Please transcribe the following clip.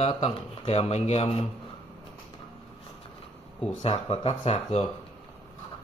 Đã tặng kèm anh em củ sạc và cáp sạc rồi.